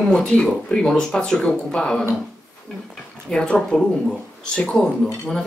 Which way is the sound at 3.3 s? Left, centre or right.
Centre.